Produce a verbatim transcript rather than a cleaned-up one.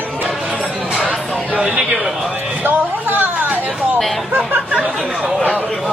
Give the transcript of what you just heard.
너 회사에서 네.